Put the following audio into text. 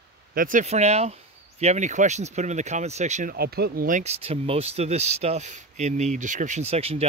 That's it for now. If you have any questions, put them in the comment section. I'll put links to most of this stuff in the description section down.